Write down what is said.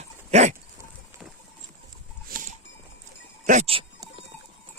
Hey! Geç.